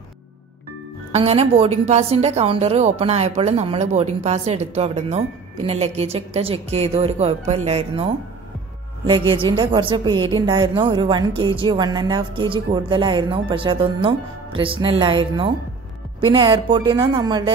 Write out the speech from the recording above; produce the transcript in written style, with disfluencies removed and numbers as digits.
അങ്ങനെ boarding പാസിന്റെ counter open ആയപ്പോൾ നമ്മൾ ബോർഡിംഗ് പാസ് എടുത്തു അവിടുന്ന്. പിന്നെ ലഗേജൊക്കെ ചെക്ക് ചെയ്തു, ഒരു കുഴപ്പമില്ലായിരുന്നു. ലഗേജിന്റെ കുറച്ച് പേടി ഉണ്ടായിരുന്നു. ഒരു 1 kg 1.5 kg കൂടുതലായിരുന്നു. പക്ഷെ അതൊന്നും പ്രശ്നമില്ലായിരുന്നു. പിന്നെ എയർപോർട്ടിൽ നിന്ന് നമ്മളുടെ